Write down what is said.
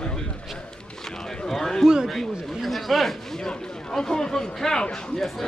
Who that was it? Hey, I'm coming from the couch.